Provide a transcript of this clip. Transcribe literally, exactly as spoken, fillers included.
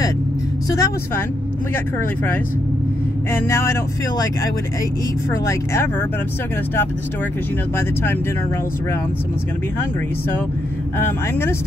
Good. So that was fun. We got curly fries. And now I don't feel like I would eat for like ever, but I'm still gonna stop at the store 'cause, you know, by the time dinner rolls around, someone's gonna be hungry. So, um, I'm gonna stop.